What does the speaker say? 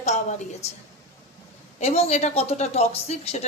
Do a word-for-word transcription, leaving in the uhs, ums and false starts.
পা বাড়িয়েছে এবং এটা কতটা টক্সিক সেটা।